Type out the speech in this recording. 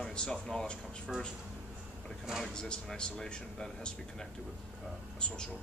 Self-knowledge comes first, but it cannot exist in isolation, that it has to be connected with a social